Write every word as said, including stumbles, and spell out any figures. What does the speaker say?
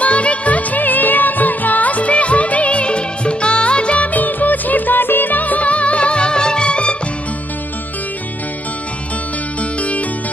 কাছে আমার আসতে হবে, আজ আমি বুঝে তা নিলাম।